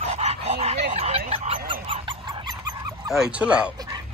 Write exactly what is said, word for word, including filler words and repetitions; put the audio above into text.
He ain't ready, right? Hey, chill out.